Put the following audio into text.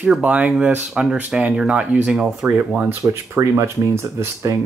If you're buying this, understand you're not using all three at once, which pretty much means that this thing